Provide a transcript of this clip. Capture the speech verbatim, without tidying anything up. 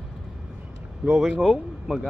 Going home. Mag